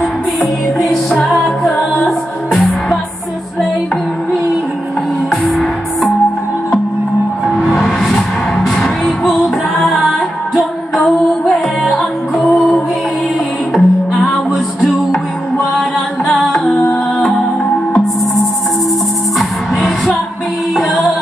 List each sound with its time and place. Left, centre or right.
0.4 s music: centre
1.1 s music: centre
2.0 s music: centre
5.3 s music: centre
7.6 s music: centre
16.3 s music: centre
19.3 s music: centre